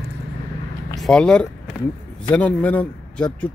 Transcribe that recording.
Farlar xenon menon cart.